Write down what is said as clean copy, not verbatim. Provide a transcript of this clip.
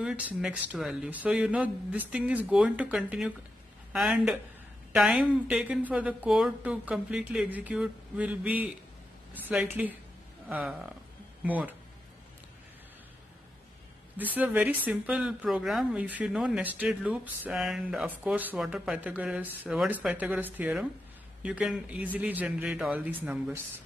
Its next value. So you know this thing is going to continue, and time taken for the code to completely execute will be slightly more. This is a very simple program. If you know nested loops and of course what is Pythagoras theorem, you can easily generate all these numbers.